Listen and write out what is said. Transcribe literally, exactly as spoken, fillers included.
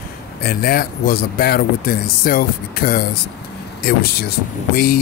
And that was a battle within itself because it was just way